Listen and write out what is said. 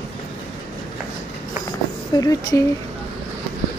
Suruchi.